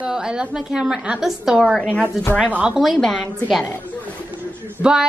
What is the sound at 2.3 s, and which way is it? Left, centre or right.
Speech, centre.